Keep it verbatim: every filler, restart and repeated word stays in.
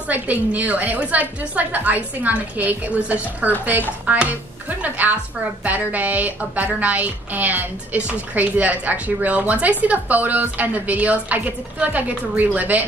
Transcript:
Like they knew, and it was like just like the icing on the cake. It was just perfect. I couldn't have asked for a better day, a better night, and it's just crazy that it's actually real. Once I see the photos and the videos, I get to feel like I get to relive it.